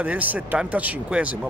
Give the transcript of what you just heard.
Del 75esimo.